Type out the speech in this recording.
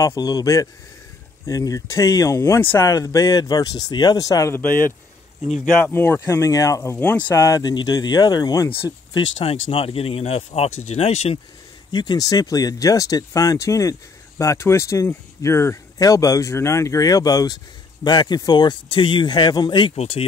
Off a little bit, and your T on one side of the bed versus the other side of the bed, and you've got more coming out of one side than you do the other, and one fish tank's not getting enough oxygenation, you can simply adjust it, fine tune it by twisting your elbows, your 90-degree elbows, back and forth till you have them equal, till you